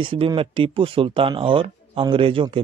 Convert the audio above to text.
ईस्वी में टीपू सुल्तान और अंग्रेजों के।